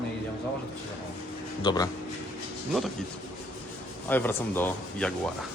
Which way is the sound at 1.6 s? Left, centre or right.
Centre.